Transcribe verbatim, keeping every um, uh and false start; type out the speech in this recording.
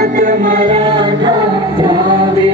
Maratha.